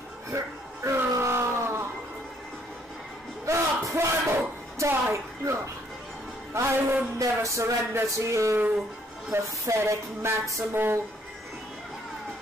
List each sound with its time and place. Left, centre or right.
0.8 s music: right
3.4 s a sound: right
6.5 s speech: right
7.2 s music: right
9.3 s speech: right
9.7 s music: right
10.7 s speech: right